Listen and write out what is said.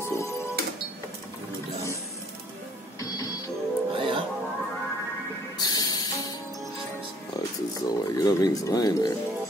So. Ah ja. Alte Sau, ey. Geh da wenigstens rein, ey.